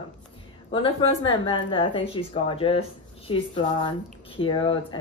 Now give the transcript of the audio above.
When I first met Amanda, I think she's gorgeous. She's blonde, cute,